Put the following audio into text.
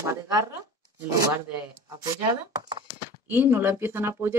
De garra en lugar de apoyada, y no la empiezan a apoyar.